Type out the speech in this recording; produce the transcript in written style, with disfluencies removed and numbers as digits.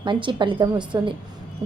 మంచి ఫలితం వస్తుంది.